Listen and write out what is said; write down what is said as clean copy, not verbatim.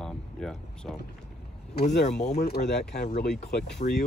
Yeah, so. Was there a moment where that kind of really clicked for you?